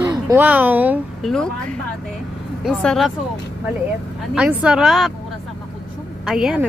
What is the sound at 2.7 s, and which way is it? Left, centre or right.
Speech, centre.